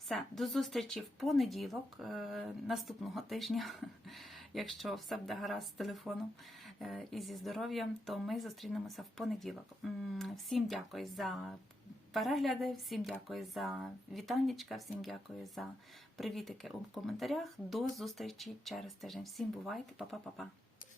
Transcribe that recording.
Все, до зустрічі в понеділок наступного тижня. Якщо все буде гаразд з телефоном і зі здоров'ям, то ми зустрінемося в понеділок. Всім дякую за перегляди, всім дякую за вітаннячка, всім дякую за привітики у коментарях. До зустрічі через тиждень. Всім бувайте, па-па-па-па.